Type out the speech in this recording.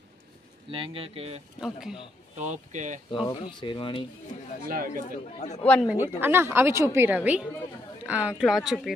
ಲೆಹಂಗಾಕ್ಕೆ. ಟಾಪ್ಗೆ. Top, sherwani. ಎಲ್ಲ ಆಗುತ್ತೆ. 1 minute ಅಣ್ಣ, అవి చూపిరు, అవి క్లాత్ చూపిరు.